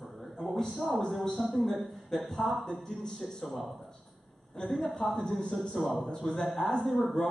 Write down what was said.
Further. And what we saw was there was something that popped that didn't sit so well with us. And the thing that popped and didn't sit so well with us was that as they were growing,